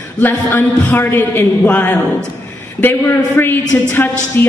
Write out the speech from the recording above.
Left unparted and wild. They were afraid to touch the